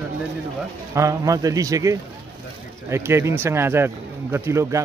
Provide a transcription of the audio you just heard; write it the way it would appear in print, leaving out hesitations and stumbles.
म त लिइसकेँ। केबिनसँग आज गतिलो।